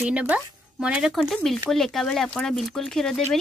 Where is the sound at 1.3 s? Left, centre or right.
Centre.